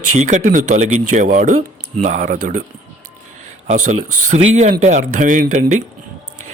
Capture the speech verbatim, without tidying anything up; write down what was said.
చీకటిని తొలగించేవాడు నారదుడు. అసలు శ్రీ అంటే అర్థం ఏంటండి?